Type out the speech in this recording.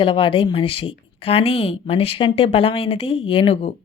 గలవాడే మనిషి. కానీ మనిషి కంటే బలమైనది ఏనుగు.